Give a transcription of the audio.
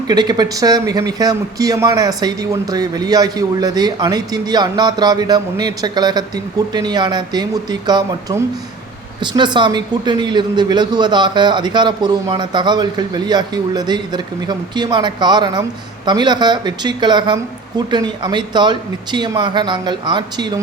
கிடைக்கப்பெற்ற மிக மிக முக்கியமான செய்தி ஒன்று வெளியாகியுள்ளது. அனைத்திந்திய அண்ணா திராவிட முன்னேற்றக் கழகத்தின் கூட்டணியான தேமுதிக மற்றும் கிருஷ்ணசாமி கூட்டணியிலிருந்து விலகுவதாக அதிகாரப்பூர்வமான தகவல்கள் வெளியாகியுள்ளது. இதற்கு மிக முக்கியமான காரணம், தமிழக வெற்றிக் கழகம் கூட்டணி அமைத்தால் நிச்சயமாக நாங்கள் ஆட்சியிலும்.